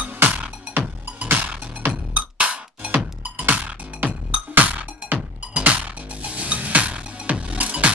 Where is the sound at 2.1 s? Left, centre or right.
Right.